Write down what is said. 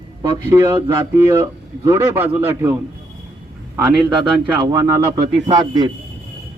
पक्षीय, जातीय जोडे बाजूला ठेवून अनिलदादांच्या आव्हानाला प्रतिसाद देत.